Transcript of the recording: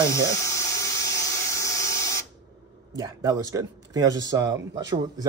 In here. Yeah, that looks good. I think I was just, not sure, is